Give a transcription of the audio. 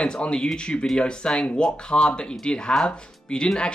On the YouTube video saying what card that you did have, but you didn't actually